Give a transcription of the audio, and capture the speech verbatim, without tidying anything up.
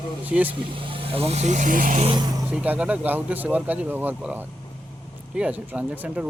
সিএসপিডি, এবং সেই সিএসপি সেই টাকাটা গ্রাহকদের সেবার কাজে ব্যবহার করা হয়। ঠিক আছে, ট্রানজ্যাকশানটা।